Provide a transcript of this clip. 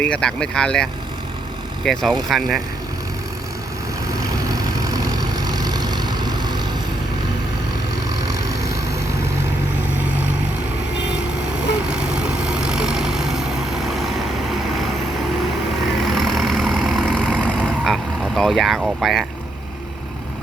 นี่ก็ตักไม่ทันแล้ว แค่สองคันฮะ อ่ะเอาต่อยางออกไปฮะ